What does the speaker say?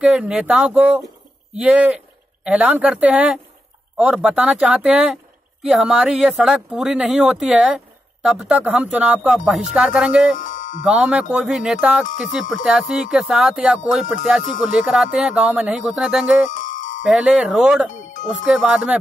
के नेताओं को ये ऐलान करते हैं और बताना चाहते हैं कि हमारी ये सड़क पूरी नहीं होती है तब तक हम चुनाव का बहिष्कार करेंगे। गांव में कोई भी नेता किसी प्रत्याशी के साथ या कोई प्रत्याशी को लेकर आते हैं, गांव में नहीं घुसने देंगे। पहले रोड, उसके बाद में।